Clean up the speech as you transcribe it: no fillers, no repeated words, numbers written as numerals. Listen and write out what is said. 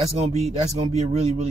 That's gonna be a really, really